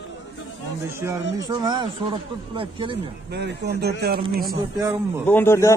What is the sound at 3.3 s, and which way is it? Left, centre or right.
Speech, right.